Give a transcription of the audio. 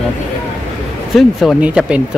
ซึ่งโซนนี้จะเป็นโซ